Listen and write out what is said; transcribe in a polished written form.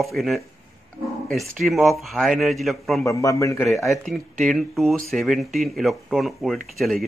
Of high energy electron bombardment करे, I think 10 to 17 electron volt की चलेगी।